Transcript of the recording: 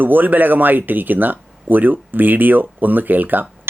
ഉപോത്ബലകമായിട്ടിരിക്കുന്ന ഒരു വീഡിയോ ഒന്ന് കേൾക്കാം.